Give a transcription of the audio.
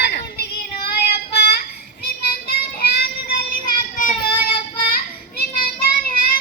ಗುಂಡಿಗಿನೋ ಯಪ್ಪ, ನಿನ್ನಂತ ಹ್ಯಾಂಗ ಗಲ್ಲಿಗೆ ಹಾಕ್ತಾರೋ ಯಪ್ಪ, ನಿನ್ನಂತ.